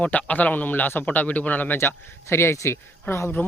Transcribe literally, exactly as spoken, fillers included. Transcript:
போட்டா அதெல்லாம் ஒன்றும் இல்லை, சப்போட்டா வீட்டுக்கு போனாலும் மேய்ச்சா சரியாயிடுச்சு. ஆனால் அவர் ரொம்ப.